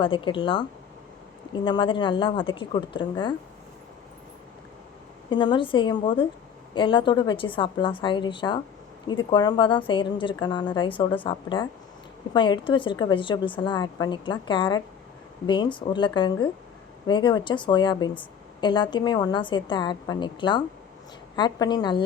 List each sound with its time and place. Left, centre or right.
0.0 s a woman's voice: left
5.3 s a woman's voice: left